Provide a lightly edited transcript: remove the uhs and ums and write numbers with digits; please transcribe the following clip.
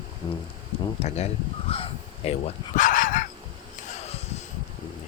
Tagal. Ewan.